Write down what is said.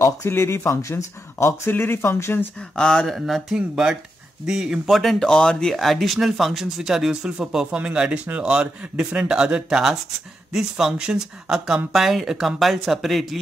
Auxiliary functions. Auxiliary functions are nothing but the important or the additional functions which are useful for performing additional or different other tasks. These functions are compiled separately.